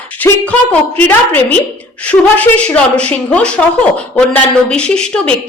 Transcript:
শিক্ষক ও ক্রীড়াপ্রেমী শুভাশিস রণসিংহ সহ অন্যান্য বিশিষ্ট ব্যক্তি।